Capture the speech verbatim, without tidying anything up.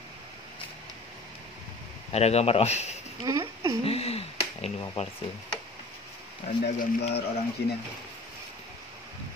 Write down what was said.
Ada gambar om. Ini uang palsu. Ada gambar orang Cina.